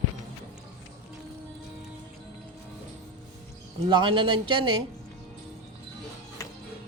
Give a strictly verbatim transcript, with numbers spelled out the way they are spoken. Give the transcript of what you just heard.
Ang laki na ng tiyan eh.